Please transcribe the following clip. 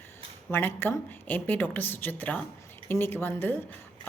வணக்கம், என் பேர் டாக்டர் சுசித்ரா. இன்றைக்கி வந்து